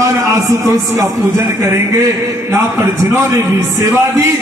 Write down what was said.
आशुतोष का पूजन करेंगे। यहाँ पर जिन्होंने भी सेवा दी।